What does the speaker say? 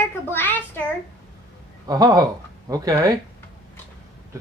America Blaster. Oh, okay.